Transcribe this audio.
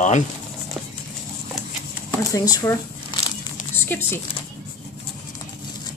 On are things for Skipsy.